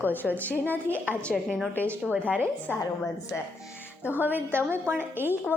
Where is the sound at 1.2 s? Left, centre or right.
Centre.